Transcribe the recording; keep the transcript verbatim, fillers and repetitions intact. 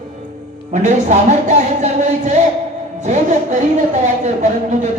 मंडळी, सामर्थ्य आहे चळवळीचे, जे जे करील तयाचे, परंतु ते.